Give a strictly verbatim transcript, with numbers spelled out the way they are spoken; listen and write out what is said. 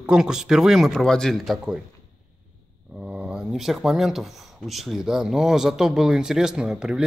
Конкурс впервые мы проводили такой. Не всех моментов учли, да, но зато было интересно привлечь.